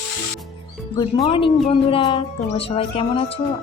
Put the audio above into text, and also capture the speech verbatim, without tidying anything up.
Good morning বন্ধুরা, তোমরা সবাই কেমন আছো?